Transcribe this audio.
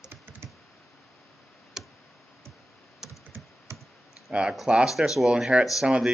Class there, so we'll inherit some of the